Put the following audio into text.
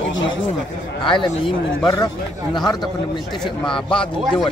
نجوم عالميين من بره. النهارده كنا بنتفق مع بعض الدول.